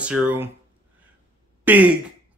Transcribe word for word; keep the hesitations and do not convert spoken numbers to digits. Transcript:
Cereal. Big.